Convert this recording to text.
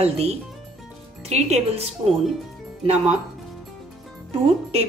हल्दी, 3 टेबलस्पून नमक, 2।